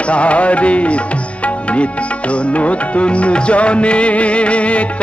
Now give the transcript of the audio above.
তারিফ নিত্য নতুন জনে।